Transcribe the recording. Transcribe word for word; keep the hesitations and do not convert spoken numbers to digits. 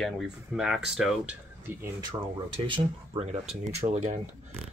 Again, we've maxed out the internal rotation. Bring it up to neutral again.